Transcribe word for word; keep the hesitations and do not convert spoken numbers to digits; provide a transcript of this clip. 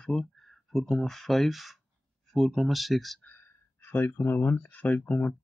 four, four comma five, four comma six, five comma one, five comma.